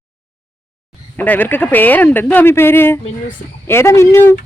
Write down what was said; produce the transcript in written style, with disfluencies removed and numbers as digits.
എന്താ ഇവർക്കൊക്കെ പേരുണ്ട്. എന്തോ അമ്മി പേര്? ഏതാ മിന്നു?